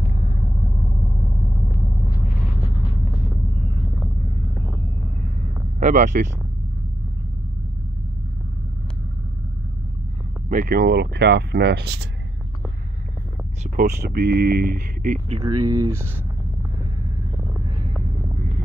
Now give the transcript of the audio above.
Hi, Bossies. Making a little calf nest. It's supposed to be 8 degrees.